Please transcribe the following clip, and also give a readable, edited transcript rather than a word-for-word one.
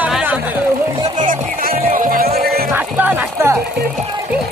नाश्ता नाश्ता.